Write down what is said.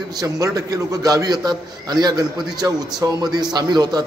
100% लोक गावी येतात आणि या गणपतीच्या उत्सवामध्ये सामील होतात.